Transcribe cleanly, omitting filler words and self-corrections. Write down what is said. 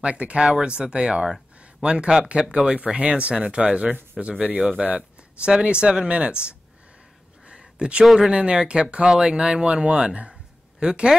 Like the cowards that they are. One cop kept going for hand sanitizer. There's a video of that. 77 minutes. The children in there kept calling 911. Who cares?